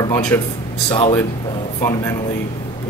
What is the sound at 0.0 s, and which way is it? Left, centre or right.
Speech, centre.